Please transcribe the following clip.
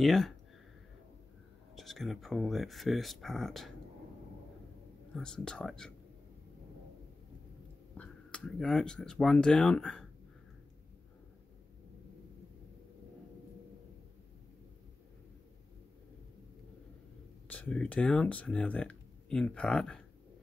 Here, just going to pull that first part nice and tight. There we go, so that's one down. Two down, so now that end part.